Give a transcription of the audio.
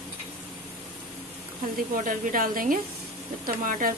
हल्दी पाउडर भी डाल देंगे। जब टमाटर।